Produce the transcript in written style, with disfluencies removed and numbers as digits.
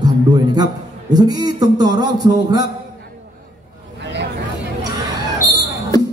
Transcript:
ท่านด้วยนะครับเดี๋ยวช่วงนี้ส่งต่อรอบโชว์ครับ